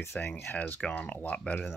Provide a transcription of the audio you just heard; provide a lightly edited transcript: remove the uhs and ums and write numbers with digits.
Everything has gone a lot better than